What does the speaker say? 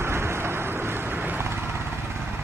(no speech)